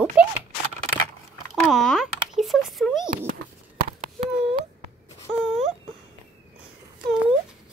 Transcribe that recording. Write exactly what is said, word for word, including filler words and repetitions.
Open? Aw, he's so sweet. Mm, mm, mm.